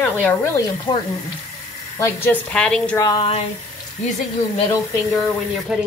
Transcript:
Apparently are really important, like just patting dry, using your middle finger when you're putting